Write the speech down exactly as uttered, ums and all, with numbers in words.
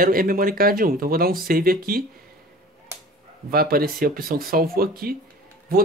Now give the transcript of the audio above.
é memory card um. Então vou dar um save aqui. Vai aparecer a opção que salvou aqui. Vou